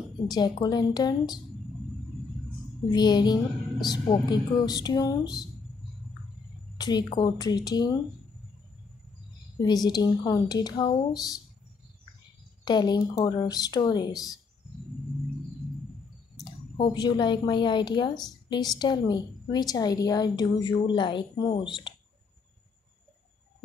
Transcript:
Jack-o'-lanterns, wearing spooky costumes, trick-or-treating, visiting haunted house, telling horror stories. Hope you like my ideas. Please tell me which idea do you like most.